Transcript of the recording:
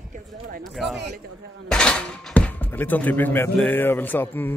Så det var det eneste som var litt irriterende. Det er litt sånn typisk Medley-øvelse at den